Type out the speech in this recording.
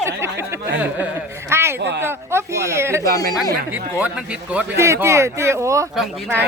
ไอ้ตัวโอ้พี่ คิดว่าแม่น มันผิดกฎมันผิดกฎ ตีตีตีโอ้ ช่องบิน